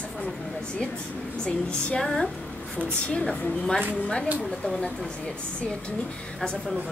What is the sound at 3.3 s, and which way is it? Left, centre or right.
Speech, centre.